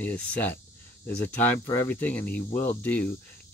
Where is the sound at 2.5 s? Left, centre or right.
Left.